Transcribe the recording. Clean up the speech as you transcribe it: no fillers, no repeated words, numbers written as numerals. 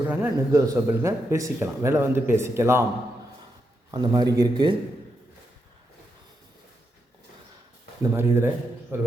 சொல்கிறாங்க. நெகோசியபிள்ங்க, பேசிக்கலாம், விலை வந்து பேசிக்கலாம். அந்த மாதிரி இருக்குது. இந்த மாதிரி இதில் ஒரு.